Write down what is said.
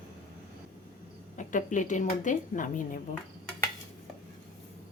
একটা প্লেটের মধ্যে নামিয়ে নেব।